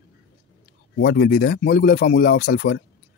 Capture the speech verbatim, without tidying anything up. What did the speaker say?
What will be the molecular formula of sulfur?